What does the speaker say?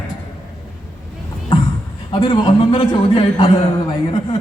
അതൊരു ഒന്നൊന്നര ചോദ്യമായി. അത് ഭയങ്കര.